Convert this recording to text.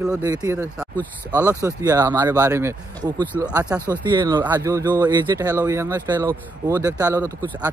लोग देखती है तो कुछ अलग सोचती है हमारे बारे में, वो कुछ अच्छा सोचती है। जो जो एजेड है लोग, यंगेस्ट है लोग, वो देखता है लोग तो कुछ।